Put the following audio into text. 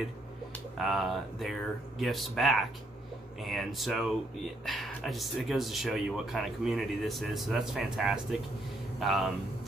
Their gifts back. And so it goes to show you what kind of community this is. So that's fantastic.